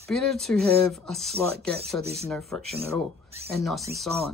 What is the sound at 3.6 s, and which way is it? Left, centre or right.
Speech, centre.